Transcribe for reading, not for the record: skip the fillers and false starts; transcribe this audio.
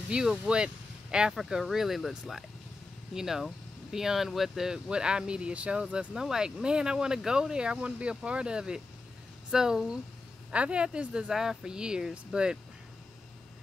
View of what Africa really looks like, you know, beyond what our media shows us. And I'm like, man, I want to go there. I want to be a part of it. So I've had this desire for years, but